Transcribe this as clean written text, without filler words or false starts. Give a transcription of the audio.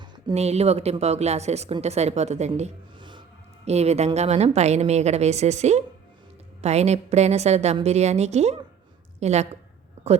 నీళ్ళు 1.25 గ్లాస్ వేసుకుంటే సరిపోతుందండి. ఈ విధంగా మనం పైన మీగడ వేసేసి, పైన ఎప్పుడైనా సరే దమ్ బిర్యానీకి ఇలా.